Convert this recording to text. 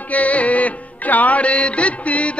के चाढ़ दित्ती।